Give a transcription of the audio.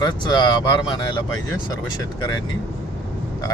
खरंच आभार मानायला पाहिजे सर्व शेतकऱ्यांनी.